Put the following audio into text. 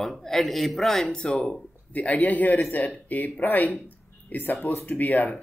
And A prime, so the idea here is that A prime is supposed to be our